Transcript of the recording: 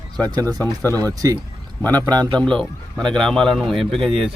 స్వచ్ఛంద సంస్థలు వచ్చి మన ప్రాంతంలో మన గ్రామాలను ఎంపిక చేసి.